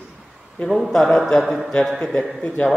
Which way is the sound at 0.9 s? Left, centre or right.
Centre.